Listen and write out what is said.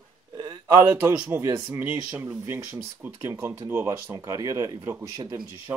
Ale to już mówię, z mniejszym lub większym skutkiem kontynuować tą karierę i w roku 70.